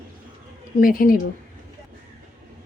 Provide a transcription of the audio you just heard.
মেখে নিব।